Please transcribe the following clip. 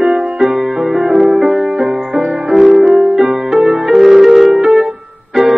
(no speech)